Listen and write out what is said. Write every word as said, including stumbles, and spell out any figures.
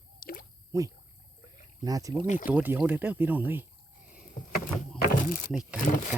อุ้ย น่าสิบ่มีตัวเดียวเด้อเด้อพี่น้องเอ้ย เอาเอาเอาในการในการ